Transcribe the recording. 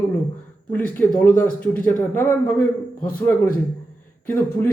পুলিশকে দলদাস, চটিচাটা নানানভাবে ভর্ৎসনা করেছে, কিন্তু পুলিশ।